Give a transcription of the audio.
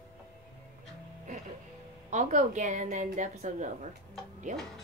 I'll go again and then the episode's over. Deal?